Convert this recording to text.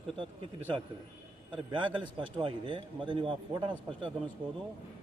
ಕಿತ್ತು ಬಿಸಾಕ್ತೀವಿ. ಆದರೆ ಬ್ಯಾಗಲ್ಲಿ ಸ್ಪಷ್ಟವಾಗಿದೆ. ಮತ್ತು ನೀವು ಆ ಫೋಟೋನ ಸ್ಪಷ್ಟವಾಗಿ ಗಮನಿಸ್ಬೋದು.